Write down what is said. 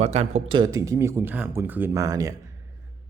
ว่าการพบเจอสิ่งที่มีคุณค่าของคุณคืนมาเนี่ย